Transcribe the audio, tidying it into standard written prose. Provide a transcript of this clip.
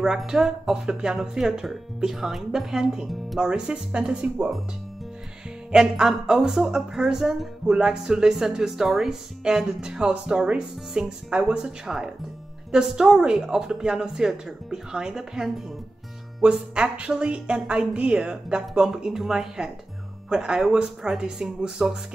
Director of the Piano Theater behind the painting Maurice's Fantasy World. And I'm also a person who likes to listen to stories and tell stories since I was a child. The story of the Piano Theater behind the painting was actually an idea that bumped into my head when I was practicing Mussorgsky.